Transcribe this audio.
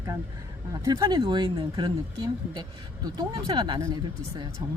약간 들판에 누워있는 그런 느낌? 근데 또 똥냄새가 나는 애들도 있어요. 정말.